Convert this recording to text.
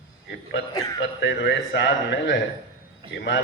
20-25 ವಯಸ್ಸಾದ್ಮೇಲೆ Himalaya.